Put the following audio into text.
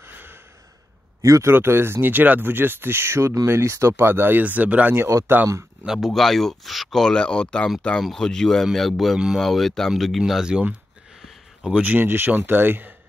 Jutro to jest niedziela 27 listopada, jest zebranie o tam, na Bugaju w szkole, o tam chodziłem, jak byłem mały, tam do gimnazjum. O godzinie 10.